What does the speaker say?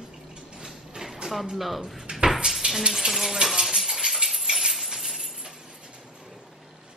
Called Love. And it's a roller ball.